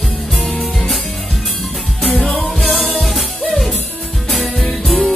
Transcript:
Get on up. Woo.